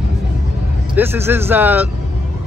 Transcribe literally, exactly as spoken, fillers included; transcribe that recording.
This is his uh,